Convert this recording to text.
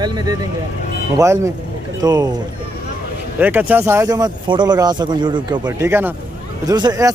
Mobile में दे देंगे। Mobile में तो एक अच्छा सा है जो मैं फ़ोटो लगा सकूँ यूट्यूब के ऊपर, ठीक है ना। दूसरे।